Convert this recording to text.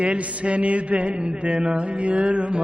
Gel seni benden ayırma.